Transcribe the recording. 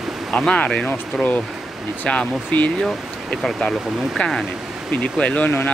Amare il nostro, diciamo, figlio e trattarlo come un cane, quindi quello non